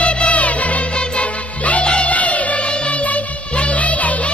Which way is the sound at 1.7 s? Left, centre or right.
Left.